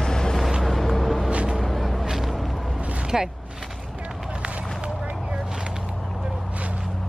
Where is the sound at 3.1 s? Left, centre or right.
Centre.